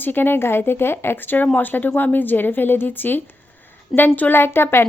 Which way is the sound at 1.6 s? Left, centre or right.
Left.